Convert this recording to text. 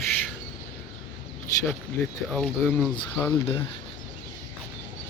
Uçak bileti aldığımız halde.